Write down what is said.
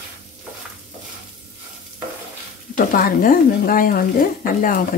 இப்போ பாருங்கள், வெங்காயம் வந்து நல்லா